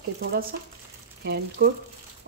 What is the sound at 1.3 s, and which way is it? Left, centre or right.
Speech, right.